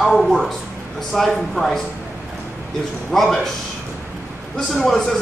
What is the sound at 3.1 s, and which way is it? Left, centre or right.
Speech, centre.